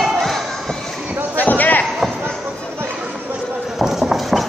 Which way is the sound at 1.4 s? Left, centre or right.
Left.